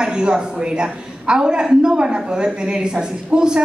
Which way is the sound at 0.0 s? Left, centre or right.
Right.